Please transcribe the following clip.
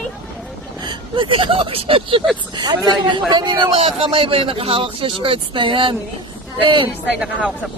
Nakahawak sa shorts. Kanino mga kamay ba yung nakahawak sa shorts na yan? Eh, Tayo nakahawak sa.